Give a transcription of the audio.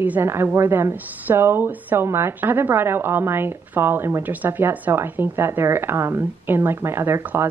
Season. I wore them so, so much. I haven't brought out all my fall and winter stuff yet, so I think that they're in like my other closet.